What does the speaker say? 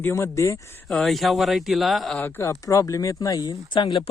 मध्ये ह्या व्हरायटीला प्रॉब्लेम येत नाही चांगल्या.